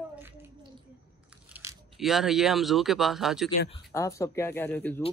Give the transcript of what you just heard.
यार ये हम ज़ू के पास आ चुके हैं। आप सब क्या कह रहे हो कि ज़ू?